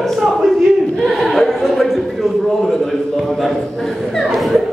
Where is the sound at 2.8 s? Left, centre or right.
Centre.